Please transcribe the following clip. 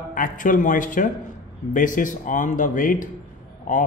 Actual moisture basis on the weight of